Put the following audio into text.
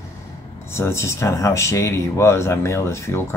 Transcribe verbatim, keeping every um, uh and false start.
So that's just kinda how shady he was. I mailed his fuel card.